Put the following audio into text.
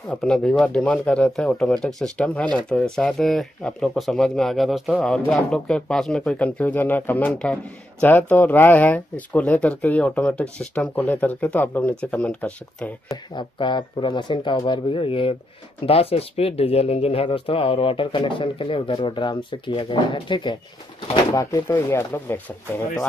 अपना viewer demand कर रहे थे ऑटोमेटिक सिस्टम है ना, तो शायद आप लोग को समझ में आ गया दोस्तों। और भी आप लोग के पास में कोई कंफ्यूजन है, कमेंट है, चाहे तो राय है इसको लेकर के, ये ऑटोमेटिक सिस्टम को लेकर के, तो आप लोग नीचे कमेंट कर सकते हैं। आपका पूरा मशीन का ओवरव्यू, ये 10 HP diesel engine है दोस्तों, और वाटर कनेक्शन के लिए उधर वो ड्राम से किया गया है, ठीक है। और बाकी तो ये आप लोग देख सकते हैं। तो।